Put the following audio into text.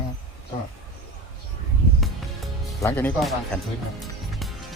ก็ หลังจากนี้ก็วางแผ่นพื้นครับ